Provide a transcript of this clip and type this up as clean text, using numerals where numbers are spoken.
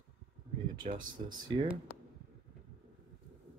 Readjust this here.